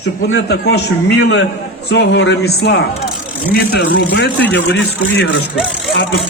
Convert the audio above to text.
Щоб вони також вміли цього ремесла, вміти робити яворівську іграшку. Аби